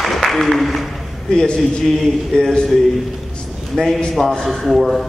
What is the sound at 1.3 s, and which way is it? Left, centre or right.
Speech, centre.